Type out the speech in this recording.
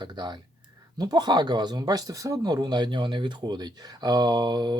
Так далі. Ну, по Хагалазу, бачите, все одно руна від нього не відходить.